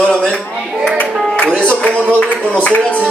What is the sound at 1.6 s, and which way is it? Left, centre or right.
A man's voice, left.